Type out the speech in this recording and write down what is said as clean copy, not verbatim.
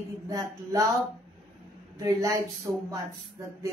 Did not love their lives so much that they